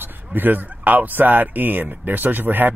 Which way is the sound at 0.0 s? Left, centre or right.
Right.